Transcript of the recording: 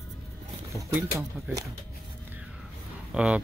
Пыль там какая-то.